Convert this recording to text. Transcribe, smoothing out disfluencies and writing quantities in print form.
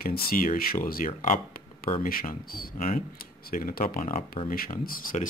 Can see here it shows your app permissions. All right, so you're going to tap on app permissions. So this